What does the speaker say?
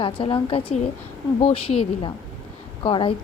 কাঁচা লঙ্কা চিড়ে বসিয়ে দিলাম কড়াই।